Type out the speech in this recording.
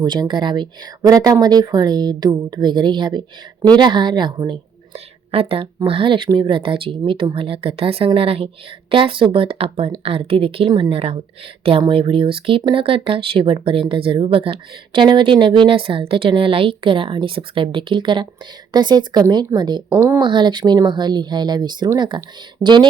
भोजन करावे. व्रतामध्ये फळे, दूध वगैरे घ्यावे. निराहार राहू नये. आता महालक्ष्मी व्रताची मी तुम्हाला कथा सांगणार आहे, त्याचसोबत आपण आरती देखील म्हणणार आहोत. त्यामुळे व्हिडिओ स्किप न करता शेवटपर्यंत जरूर बघा. चॅनलवरती नवीन असाल तर चॅनल लाईक करा आणि सबस्क्राईब देखील करा. तसेच कमेंटमध्ये ओम महालक्ष्मी नमः लिहायला विसरू नका, जेणे.